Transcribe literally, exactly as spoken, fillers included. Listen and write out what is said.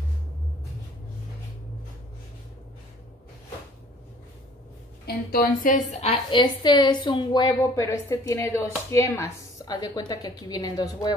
Entonces, este es un huevo, pero este tiene dos yemas. Haz de cuenta que aquí vienen dos huevos.